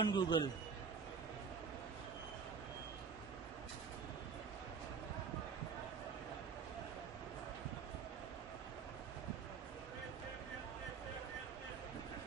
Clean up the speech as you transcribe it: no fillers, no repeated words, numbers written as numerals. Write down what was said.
Google.